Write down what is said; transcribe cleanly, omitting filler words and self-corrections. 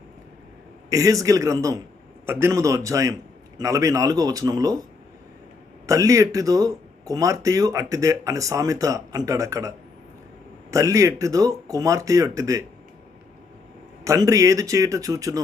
యెహెజ్కేలు గ్రంథం 18వ అధ్యాయం 44వ వచనంలో తల్లి ఎట్టిదో కుమార్తెయు అట్టిదే అనే సామెత అంటాడు అక్కడ. తల్లి ఎట్టిదో కుమార్తెయు అట్టిదే, తండ్రి ఏది చేయుట చూచునో.